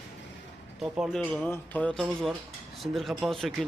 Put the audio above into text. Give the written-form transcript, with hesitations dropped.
Toparlıyoruz onu. Toyota'mız var. Silindir kapağı söküldü.